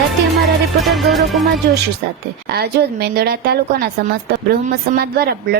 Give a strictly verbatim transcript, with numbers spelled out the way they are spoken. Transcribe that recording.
અમારા રિપોર્ટર ગૌરવકુમાર જોશી સાથે. આજરોજ મેંદરડા તાલુકાના સમસ્ત બ્રહ્મ સમાજ દ્વારા બ્લડ.